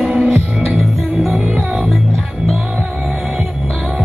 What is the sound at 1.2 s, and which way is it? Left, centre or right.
Music, centre.